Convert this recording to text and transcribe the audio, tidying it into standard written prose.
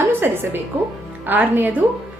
ಅನುಸರಿಸಬೇಕು. ಆರನೆಯದು.